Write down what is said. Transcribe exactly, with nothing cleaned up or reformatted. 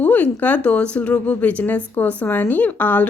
ఇంకా దోశల రుబ్బు బిజినెస్ కోసం అని ఆల్రెడీ.